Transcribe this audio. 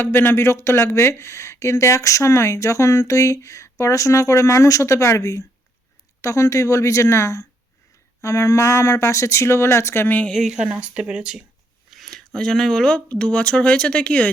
লাগবে না, বিরক্ত লাগবে, কিন্তু এক সময় যখন তুই পড়াশোনা করে মানুষ হতে পারবি, তখন তুই বলবি যে না, আমার মা আমার পাশে ছিল বলে আজকে আমি এইখানে আসতে পেরেছি। ওই জন্যই বলবো, 2 বছর হয়েছে তো কী হয়েছে।